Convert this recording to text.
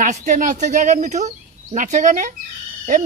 नाचते नाचते जाएगा मिठू, नाचेगा ना? ए।